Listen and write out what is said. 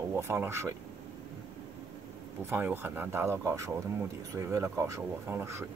我放了水，不放油很难达到搞熟的目的，所以为了搞熟，我放了水。